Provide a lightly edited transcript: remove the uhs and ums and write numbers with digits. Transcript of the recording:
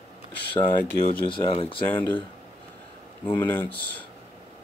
Shai Gilgeous-Alexander, Luminance.